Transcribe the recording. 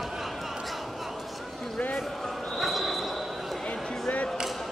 Two red. And two red.